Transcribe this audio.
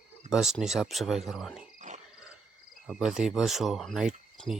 બસની સાફ સફાઈ કરવાની. આ બધી બસો નાઇટની.